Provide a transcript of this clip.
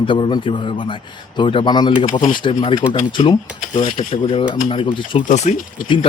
পারবেন কীভাবে বানায়। তো এটা বানানোর লিগে প্রথম স্টেপ নারিকলটা আমি ছুলুম। তো একটা একটা করে আমি নারিকল ছুলতাছি। তো তিনটা।